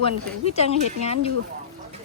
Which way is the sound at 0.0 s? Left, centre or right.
Centre.